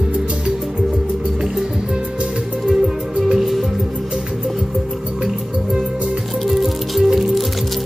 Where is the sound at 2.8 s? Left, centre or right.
Centre.